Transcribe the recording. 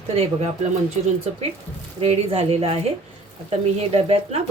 तर हे बघा, आपलं मंचुरियनचं पीठ रेडी झालेलं आहे. आता मी हे डब्यात ना.